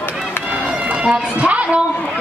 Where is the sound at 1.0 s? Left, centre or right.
Right.